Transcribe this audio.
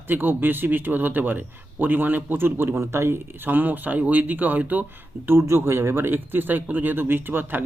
থেকেও বেশি বৃষ্টিপাত হতে পারে পরিমাণে, প্রচুর পরিমাণে। তাই ওই দিকে হয়তো দুর্যোগ হয়ে যাবে। এবার 31 তারিখ পর্যন্ত যেহেতু বৃষ্টিপাত থাকবে।